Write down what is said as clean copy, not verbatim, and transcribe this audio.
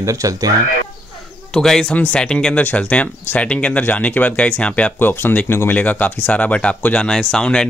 अंदर चलते हैं। तो गाइस हम सेटिंग के अंदर चलते हैं। सेटिंग के अंदर जाने के बाद गाइस यहाँ पे आपको ऑप्शन देखने को मिलेगा काफ़ी सारा, बट आपको जाना है साउंड एंड।